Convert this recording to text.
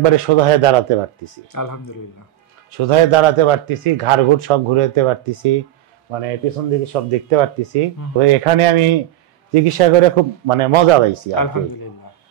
একবারে সোজা হয়ে দাঁড়াতে পারতেছি। আলহামদুলিল্লাহ। সোজা হয়ে দাঁড়াতে পারতেছি, ঘাড় ঘুট সব ঘুরাতে পারতেছি, মানে পেছন দিকে সব দেখতে পারতেছি। তো এখানে আমি চিকিৎসা করে খুব মানে মজা পাইছি আর কি। আলহামদুলিল্লাহ।